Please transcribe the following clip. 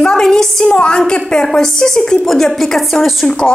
Va benissimo anche per qualsiasi tipo di applicazione sul corpo.